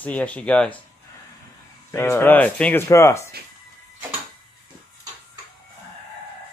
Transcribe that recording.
See how she goes. Fingers crossed. Fingers crossed.